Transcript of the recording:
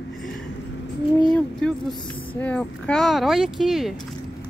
Meu Deus do céu, cara, olha aqui.